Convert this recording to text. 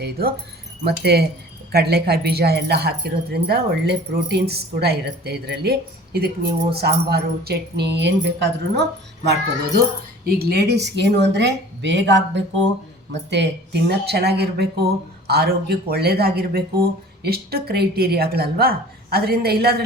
ಇದು. ಮತ್ತು ಕಡಲೆಕಾಯಿ ಬೀಜ ಎಲ್ಲ ಹಾಕಿರೋದ್ರಿಂದ ಒಳ್ಳೆ ಪ್ರೋಟೀನ್ಸ್ ಕೂಡ ಇರುತ್ತೆ ಇದರಲ್ಲಿ. ಇದಕ್ಕೆ ನೀವು ಸಾಂಬಾರು, ಚಟ್ನಿ ಏನು ಬೇಕಾದ್ರೂ ಮಾಡ್ಕೋಬೋದು. ಈಗ ಲೇಡೀಸ್ಗೆ ಏನು ಅಂದರೆ ಬೇಗ ಆಗಬೇಕು, ಮತ್ತು ತಿನ್ನೋಕ್ಕೆ ಚೆನ್ನಾಗಿರಬೇಕು, ಆರೋಗ್ಯಕ್ಕೆ ಒಳ್ಳೇದಾಗಿರಬೇಕು. ಎಷ್ಟು ಕ್ರೈಟೀರಿಯಾಗಳಲ್ವಾ? ಅದರಿಂದ ಇಲ್ಲಾಂದರೆ.